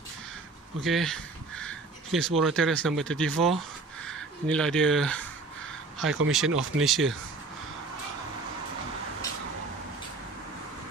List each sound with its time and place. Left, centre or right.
0.8 s speech: centre
6.0 s speech: right
6.3 s speech: centre